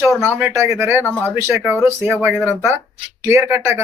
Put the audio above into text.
ಅವರು ನಾಮಿನೇಟ್ ಆಗಿದ್ದಾರೆ, ನಮ್ಮ ಅಭಿಷೇಕ್ ಅವರು ಸೇವ್ ಆಗಿದ್ದಾರೆ ಅಂತ ಕ್ಲಿಯರ್ ಕಟ್ ಆಗಿ.